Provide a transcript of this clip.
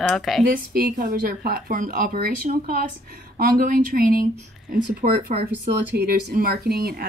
Okay. This fee covers our platform's operational costs, ongoing training, and support for our facilitators in marketing and